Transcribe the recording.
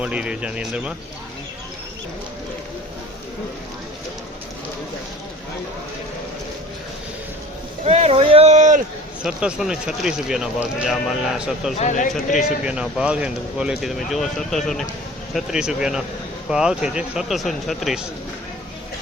મળી રહ્યો છે આની અંદરમાં. રોયલ. 1736 રૂપિયાના ભાવ છે. આ માલના 1736 રૂપિયાના ભાવ છે. ક્વોલિટી તમે જુઓ, 1736 રૂપિયાના ભાવ છે, 1736.